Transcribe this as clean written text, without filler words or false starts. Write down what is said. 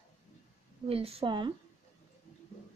will form.